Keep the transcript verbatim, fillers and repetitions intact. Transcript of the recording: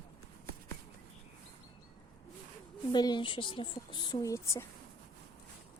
Блін, щось не фокусується.